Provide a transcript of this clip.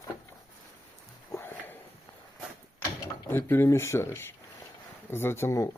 И перемещаешь. Затянул.